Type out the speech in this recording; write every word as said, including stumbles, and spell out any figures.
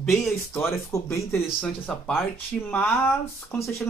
Bem a história, ficou bem interessante essa parte, mas quando você chega